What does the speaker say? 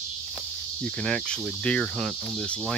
You can actually deer hunt on this land.